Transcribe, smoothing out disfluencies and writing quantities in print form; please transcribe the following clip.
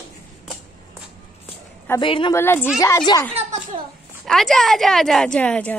अबीर ने बोला जीजा आजा आजा आजा आजा आजा आजा।